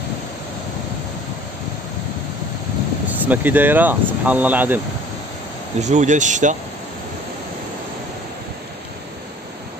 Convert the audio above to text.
السما كي دايرة سبحان الله العظيم، الجو ديال الشتاء.